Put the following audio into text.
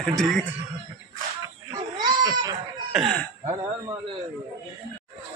ठीक। हर हर Mahadev.